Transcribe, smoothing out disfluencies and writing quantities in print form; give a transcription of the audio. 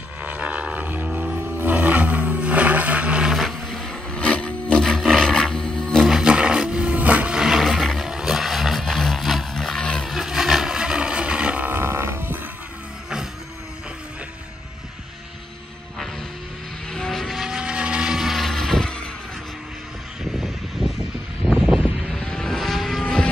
(no speech)